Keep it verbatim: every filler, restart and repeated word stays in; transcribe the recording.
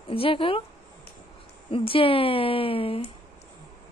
जय करो, जय।